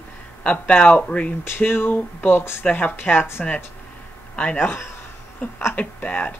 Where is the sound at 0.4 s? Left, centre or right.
Left.